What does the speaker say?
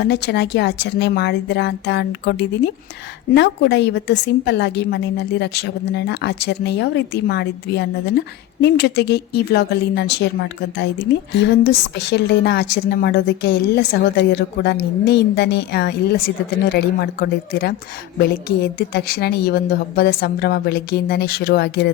ಚೆನ್ನಾಗಿ ಆಚರಣೆ ಮಾಡಿದಿರಾ ಅಂತ ಅಂದ್ಕೊಂಡಿದ್ದೀನಿ. ನಾವು ಕೂಡ ಇವತ್ತು ಸಿಂಪಲ್ ಆಗಿ ಮನೆಯಲ್ಲಿ ರಕ್ಷಾಬಂಧನನ ಆಚರಣೆ ಯಾವ ರೀತಿ ಮಾಡಿದ್ವಿ ಅನ್ನೋದನ್ನು ನಿಮ್ಮ ಜೊತೆಗೆ ಈ ವ್ಲಾಗಲ್ಲಿ ನಾನು ಶೇರ್ ಮಾಡ್ಕೊತಾ ಇದ್ದೀನಿ. ಈ ಒಂದು ಸ್ಪೆಷಲ್ ಡೇನ ಆಚರಣೆ ಮಾಡೋದಕ್ಕೆ ಎಲ್ಲ ಸಹೋದರಿಯರು ಕೂಡ ನಿನ್ನೆಯಿಂದನೇ ಎಲ್ಲ ಸಿದ್ಧತೆಯೂ ರೆಡಿ ಮಾಡ್ಕೊಂಡಿರ್ತೀರ. ಬೆಳಗ್ಗೆ ಎದ್ದ ತಕ್ಷಣನೇ ಈ ಒಂದು ಹಬ್ಬದ ಸಂಭ್ರಮ ಬೆಳಗ್ಗೆಯಿಂದನೇ ಶುರು ಆಗಿರುತ್ತೆ.